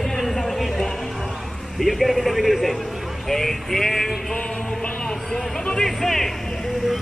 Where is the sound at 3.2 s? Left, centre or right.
Centre.